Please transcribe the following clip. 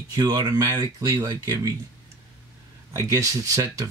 EQ automatically, like every, I guess it's set to